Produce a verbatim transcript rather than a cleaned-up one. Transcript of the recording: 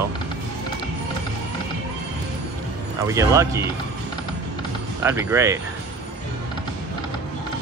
Now we get lucky. That'd be great.